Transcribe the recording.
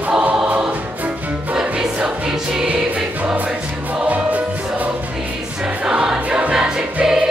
Hold would be so peachy before we're too old. So please turn on your magic.